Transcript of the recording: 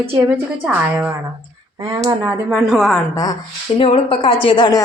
ഉമ്മച്ചിക്ക് ചായ വേണം. ഞാൻ പറഞ്ഞു ആദ്യം വേണ്ട വേണ്ട, പിന്നെ ഓളിപ്പോൾ കാച്ചിയതാണ്.